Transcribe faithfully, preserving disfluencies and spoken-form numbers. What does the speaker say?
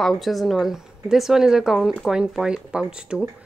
Pouches and all. This one is a coin pouch too.